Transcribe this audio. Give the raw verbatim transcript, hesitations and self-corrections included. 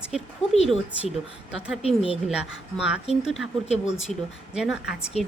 আজকের খুবই রোদ ছিল, তথাপি মেঘলা। মা কিন্তু ঠাকুরকে বলছিল যেন আজকের।